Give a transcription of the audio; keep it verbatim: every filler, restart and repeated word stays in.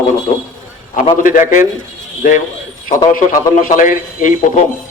অবনত। আপনারা যদি দেখেন যে সতেরোশো সাতান্ন সালের এই প্রথম।